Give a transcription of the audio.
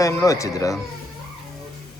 టైంలో వచ్చిందిరా.